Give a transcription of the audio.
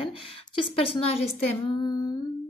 Acest personaj este